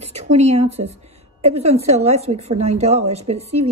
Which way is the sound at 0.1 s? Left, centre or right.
Centre.